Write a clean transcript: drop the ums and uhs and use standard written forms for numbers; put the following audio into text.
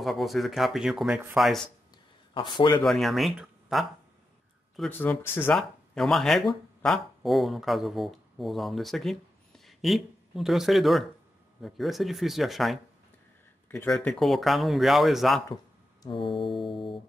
Mostrar pra vocês aqui rapidinho como é que faz a folha do alinhamento, tá? Tudo que vocês vão precisar é uma régua, tá? Ou no caso eu vou usar um desse aqui. E um transferidor. Aqui vai ser difícil de achar, hein? Porque a gente vai ter que colocar num grau exato o